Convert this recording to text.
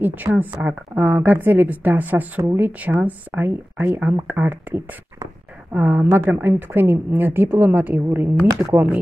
კი ჩანს აქ. გაგრძელების დასასრული ჩანს აი ამ კარტით. მაგრამ აი თქვენი დიპლომატიური მიდგომით.